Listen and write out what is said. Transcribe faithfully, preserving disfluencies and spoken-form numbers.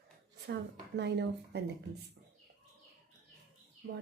Nine of Pentacles.